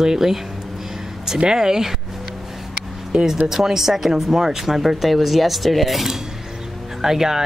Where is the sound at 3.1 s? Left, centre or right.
Centre.